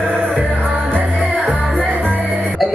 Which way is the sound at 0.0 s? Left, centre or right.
Right.